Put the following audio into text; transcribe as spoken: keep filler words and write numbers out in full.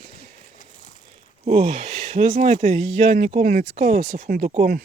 Ой, ви знаєте, я ніколи не цікавився фундуком.